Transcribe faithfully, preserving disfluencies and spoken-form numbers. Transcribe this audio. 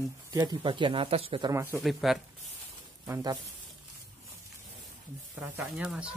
Dia di bagian atas juga termasuk lebar. Mantap. Teracaknya masih.